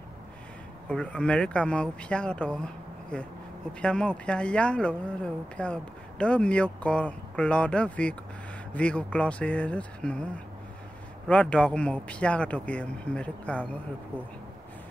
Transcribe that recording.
America ma u phya to ke u phya ma u phya ya lo u phya de mio ko klo de vi ko klo se no ro do ko mo phya to ke America ma phu.